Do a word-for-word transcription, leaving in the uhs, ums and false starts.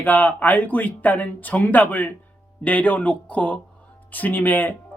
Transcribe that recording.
내가 알고 있다는 정답을 내려놓고 주님의